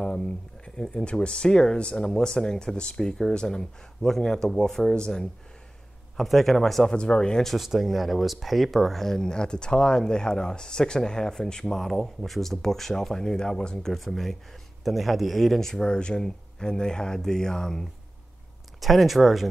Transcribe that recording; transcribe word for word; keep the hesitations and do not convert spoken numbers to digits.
Um, into a Sears, and I'm listening to the speakers and I'm looking at the woofers, and I'm thinking to myself, it's very interesting that it was paper. And at the time they had a six and a half inch model, which was the bookshelf. I knew that wasn't good for me. Then they had the eight inch version, and they had the um, ten inch version.